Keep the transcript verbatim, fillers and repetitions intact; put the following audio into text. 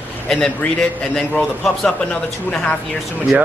And then breed it, and then grow the pups up another two and a half years to maturity.